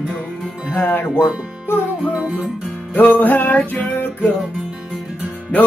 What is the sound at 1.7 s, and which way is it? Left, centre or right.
Music, left.